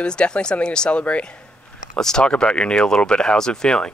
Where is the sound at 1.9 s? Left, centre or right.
Centre.